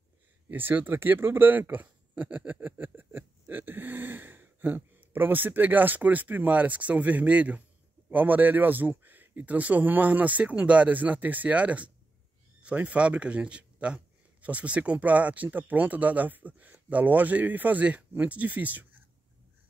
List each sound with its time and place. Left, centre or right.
0.5 s a man's voice: right